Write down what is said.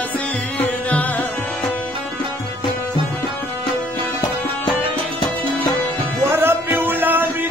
زينة. وربي.